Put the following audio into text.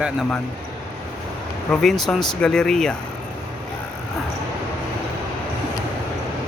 Naman. Robinsons Galleria.